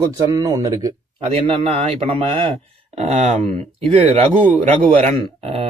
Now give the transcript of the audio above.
காகுத்சன்னு ஒன்று இருக்கு. அது என்னன்னா, இப்ப நம்ம இது ரகுவரன்,